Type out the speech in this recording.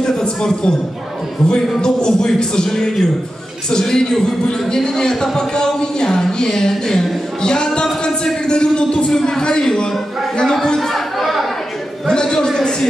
Этот смартфон. Вы, ну, увы, к сожалению, вы были... Не-не-не, это пока у меня, не. Я отдам в конце, когда верну туфлю Михаила. И оно будет в надежном сейфе.